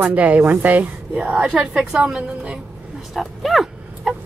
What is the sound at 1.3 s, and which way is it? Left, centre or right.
Speech, centre.